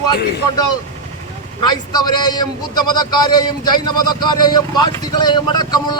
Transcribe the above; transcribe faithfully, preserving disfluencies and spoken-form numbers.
കൊണ്ട് ക്രൈസ്തവരെയും ബുദ്ധമതക്കാരെയും ജൈനമതക്കാരെയും പാഴ്സികളെയും അടക്കമുള്ള.